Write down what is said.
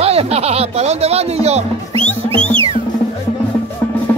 Ay, ¿para dónde va, niño?